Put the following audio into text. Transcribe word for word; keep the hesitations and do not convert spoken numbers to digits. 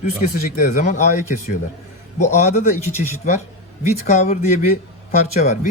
Düz kesecekleri zaman A'yı kesiyorlar. Bu A'da da iki çeşit var. With cover diye bir parça var.